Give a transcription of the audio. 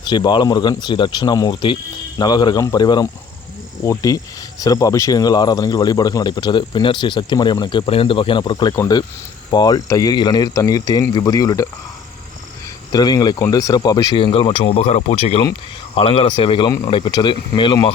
ஸ்ரீ பாலமுருகன், ஸ்ரீ தட்சிணாமூர்த்தி நவகிரகம் பரிவாரம் ஓட்டி சிறப்பு அபிஷேகங்கள், ஆராதனைகள், வழிபாடுகள் நடைபெற்றது. பின்னர் ஸ்ரீ சக்தி மாரியம்மனுக்கு 12 வகையான பொருட்களை கொண்டு பால், தயிர், இளநீர், தண்ணீர், தேன், விபூதி உள்ளிட்ட திரவியங்களை கொண்டு சிறப்பு அபிஷேகங்கள் மற்றும் உபகார பூஜைகளும் அலங்கார சேவைகளும் நடைபெற்றது. மேலும்.